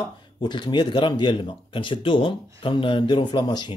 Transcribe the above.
و300 غرام ديال الماء. كنشدوهم كنديروهم في la machine.